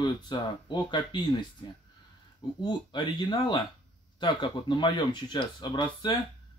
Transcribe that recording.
О копийности. У оригинала, так как вот на моем сейчас образце,